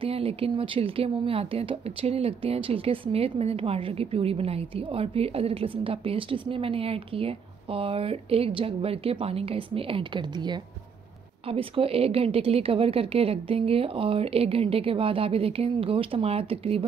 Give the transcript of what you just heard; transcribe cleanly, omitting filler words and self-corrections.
हैं, लेकिन वो छिलके मुंह में आते हैं तो अच्छे नहीं लगते हैं। छिलके समेत मैंने टमाटर की प्यूरी बनाई थी और फिर अदरक लहसुन का पेस्ट इसमें मैंने ऐड किया है और एक जग भर के पानी का इसमें ऐड कर दिया है। अब इसको 1 घंटे के लिए कवर करके रख देंगे और 1 घंटे के बाद आप ये देखें गोश्त हमारा तकरीबन।